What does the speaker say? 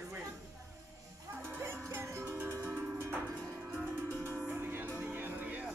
Again and again and again.